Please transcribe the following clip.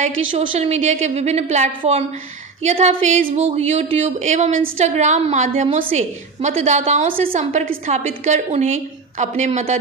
कि social media के विभिन्न प्लेटफॉर्म यथा फेसबुक, यूट्यूब एवं इंस्टाग्राम माध्यमों से मतदाताओं से संपर्क स्थापित कर उन्हें अपने।